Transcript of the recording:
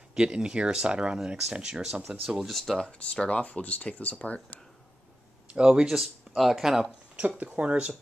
get in here, solder on an extension or something. So we'll just start off. We'll just take this apart. We just kind of took the corners.